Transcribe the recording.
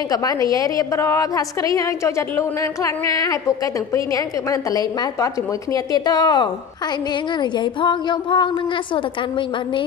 ក៏បាននិយាយរៀបរាប់ថាស្គ្រីហ្នឹងចូលចិត្តលូណានខ្លាំងណាស់ហើយពួកគេទាំងពីរនាក់គឺបានតលេងបាល់ទាត់ជាមួយគ្នាទៀតទៅហើយនាងនិយាយផងយំផងនឹងសួរទៅកាន់មីងបាននេះ។